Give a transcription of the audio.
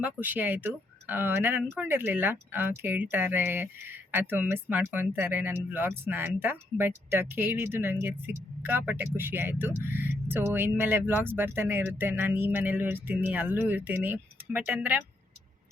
ಖುಷಿ ಆಯಿತು. ನಾನು ಅಂದ್ಕೊಂಡಿರಲಿಲ್ಲ ಕೇಳ್ತಾರೆ ಅಥವಾ ಮಿಸ್ ಮಾಡ್ಕೊತಾರೆ ನನ್ನ ವ್ಲಾಗ್ಸ್ನ ಅಂತ. ಬಟ್ ಕೇಳಿದ್ದು ನನಗೆ ಸಿಕ್ಕಾಪಟ್ಟೆ ಖುಷಿ ಆಯಿತು. ಸೊ ಇನ್ಮೇಲೆ ವ್ಲಾಗ್ಸ್ ಬರ್ತಾನೆ ಇರುತ್ತೆ. ನಾನು ಈ ಮನೇಲೂ ಇರ್ತೀನಿ, ಅಲ್ಲೂ ಇರ್ತೀನಿ. ಬಟ್ ಅಂದರೆ.